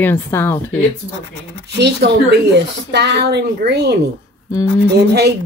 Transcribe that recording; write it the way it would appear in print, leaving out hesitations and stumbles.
In style too. It's working. She's gonna be a styling granny. Mm-hmm. And hey,